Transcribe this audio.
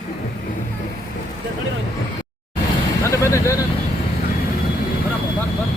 ಬನ್ನಿ ಬನ್ನಿ.